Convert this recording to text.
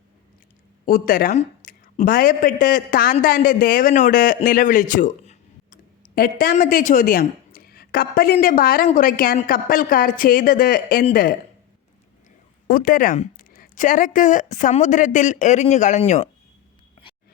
ഉത്തരം: ഭയപ്പെട്ട് താന്താന്റെ ദേവനോട് നിലവിളിച്ചു. എട്ടാമത്തെ ചോദ്യം: കപ്പലിന്റെ ഭാരം കുറയ്ക്കാൻ കപ്പൽക്കാർ ചെയ്തത് എന്ത്? ഉത്തരം: ചരക്ക് സമുദ്രത്തിൽ എറിഞ്ഞു കളഞ്ഞു.